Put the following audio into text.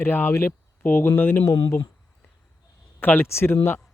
രാവിലെ പോകുന്നതിന് മുമ്പും കളിച്ചിരുന്ന.